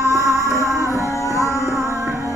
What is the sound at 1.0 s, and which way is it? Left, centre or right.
Music, left.